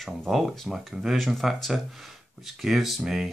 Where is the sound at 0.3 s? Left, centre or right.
Centre.